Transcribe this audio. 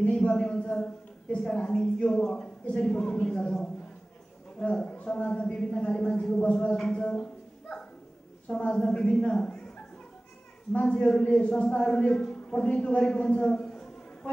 नै पर्ने हुन्छ। त्यसकारण हामी यो यसरी प्रस्तुत पनि गर्छौँ। र समाजमा विभिन्न खाले मान्छेको बसोबास हुन्छ, समाजमा विभिन्न मान्छेहरूले संस्थाहरूले प्रतिनिधित्व गरेको हुन्छ।